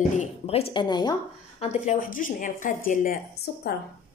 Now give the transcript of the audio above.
اللي بغيت انايا. غنضيف لها واحد جوج معالق ديال سكر.